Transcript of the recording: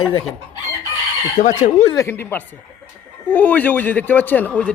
এই দেখেন, দেখতে পাচ্ছেন? ওই যে দেখেন ডিম পারছে, ওই যে দেখতে পাচ্ছেন, ওই যে।